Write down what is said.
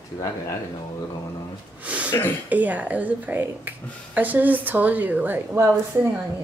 I didn't know what was going on. Yeah, it was a prank. I should have just told you, like, while I was sitting on you.